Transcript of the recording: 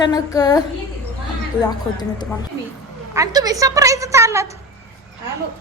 अचानक दाखवते मी तुम्हाला. आणि तुम्ही सरप्राईजच आलात.